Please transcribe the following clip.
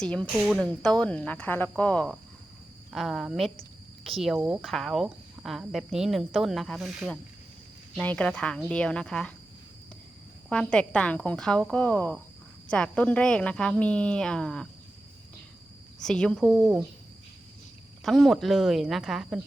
สีชมพูหนึ่งต้นนะคะ แล้วก็ เม็ดเขียวขาว แบบนี้หนึ่งต้นนะคะเพื่อนๆ ในกระถางเดียวนะคะ ความแตกต่างของเขาก็จากต้นแรกนะคะมี สีชมพู ทั้งหมดเลยนะคะ